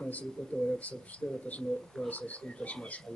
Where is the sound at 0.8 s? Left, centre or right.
Left.